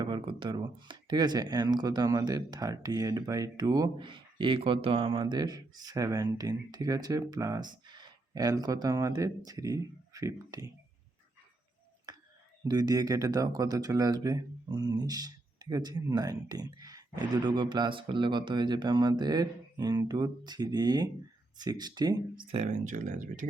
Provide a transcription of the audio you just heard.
ব্যবহার করতে পারবো, ঠিক আছে? এন কত আমাদের? 38/2। এ কত আমাদের? 17, ঠিক আছে? প্লাস এল কত আমাদের? 350। দুই দিয়ে কেটে দাও, কত চলে আসবে? 19, ঠিক আছে? 19। এই দুটোকে প্লাস করলে কত হয়ে যাবে আমাদের? ইন্টু 367 চলে আসবে, ঠিক।